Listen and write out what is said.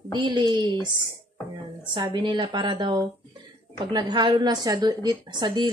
Dilis. Ayan. Sabi nila para daw pag naghalo na siya sa dilis.